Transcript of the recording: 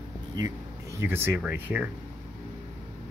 You can see it right here.